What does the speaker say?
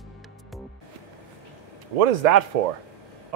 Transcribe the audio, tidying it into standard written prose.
What is that for?